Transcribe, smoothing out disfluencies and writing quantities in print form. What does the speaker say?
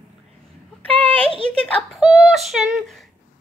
Okay, you get a portion.